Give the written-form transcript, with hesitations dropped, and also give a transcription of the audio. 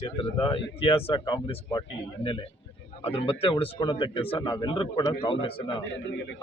ಕ್ಷೇತ್ರದ ಇತಿಹಾಸ, ಕಾಂಗ್ರೆಸ್ ಪಾರ್ಟಿ ಹಿನ್ನೆಲೆ, ಅದ್ರ ಮತ್ತೆ ಉಳಿಸ್ಕೊಳ್ಳೋಂಥ ಕೆಲಸ ನಾವೆಲ್ಲರೂ ಕೂಡ ಕಾಂಗ್ರೆಸ್ಸನ್ನ.